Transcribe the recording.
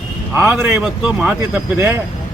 ಆದರೆ ಇವತ್ತು ಮಾತಿ ತಪ್ಪಿದೆ.